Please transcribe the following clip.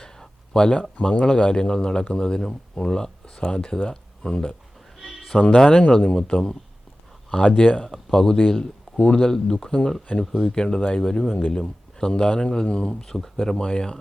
പല മംഗളകാര്യങ്ങൾ നടക്കുന്നതിനും ഉള്ള സാധ്യത ഉണ്ട്. സന്താനങ്ങൾ നിമിത്തം ആദ്യ പകുതിയിൽ കൂടുതൽ ദുഃഖങ്ങൾ അനുഭവിക്കേണ്ടതായി വരുമെങ്കിലും സന്താനങ്ങളിൽ നിന്നും സുഖകരമായ